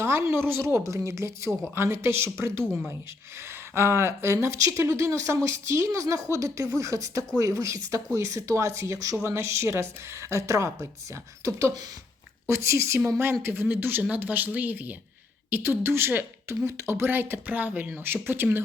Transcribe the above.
Розроблені для цього, а не те, що придумаєш. Навчити людину самостійно знаходити вихід з такої ситуації, якщо вона ще раз трапиться. Тобто оці всі моменти, вони дуже надважливі. І тут дуже, тому обирайте правильно, щоб потім не